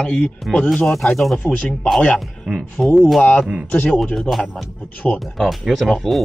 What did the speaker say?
一，或者是说台中的复兴保养服务啊，这些我觉得都还蛮不错的。哦，有什么服务？